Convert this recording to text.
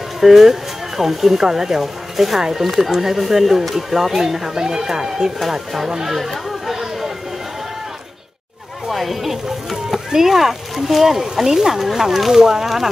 ซื้อของกินก่อนแล้วเดี๋ยวไปถ่ายตรงจุดนู้นให้เพื่อนๆดูอีกรอบหนึ่งนะคะ บรรยากาศที่ตลาดเช้าวังเวียง นี่ค่ะเพื่อนๆอันนี้หนังวัวนะคะหนัง